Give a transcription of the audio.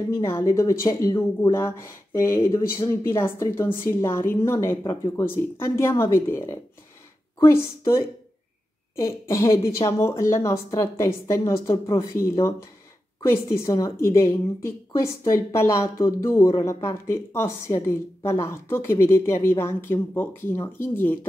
Terminale dove c'è l'ugula, dove ci sono i pilastri tonsillari, non è proprio così. Andiamo a vedere. Questo è, diciamo, la nostra testa, il nostro profilo. Questi sono i denti, questo è il palato duro, la parte ossea del palato che vedete arriva anche un pochino indietro.